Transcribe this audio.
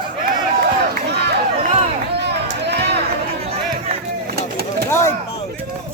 Right.